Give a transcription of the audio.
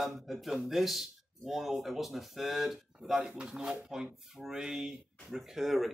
Had done this, it wasn't a third, but that equals 0.3 recurring.